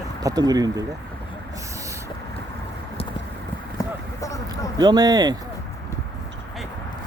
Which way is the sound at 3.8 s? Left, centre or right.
Centre.